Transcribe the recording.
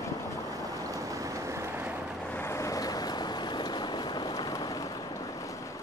(no speech)